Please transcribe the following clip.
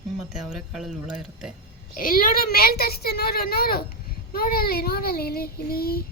ಮತ್ತು ಅವರೆಕಾಳಲ್ಲಿ ಹುಳ ಇರುತ್ತೆ. ಇಲ್ಲಿ ನೋಡು, ಮೇಲ್ ತರಿಸ್ತೆ ನೋಡು ನೋಡು, ನೋಡಲ್ಲಿ ನೋಡಲ್ಲಿ, ಇಲ್ಲಿ ಇಲ್ಲಿ.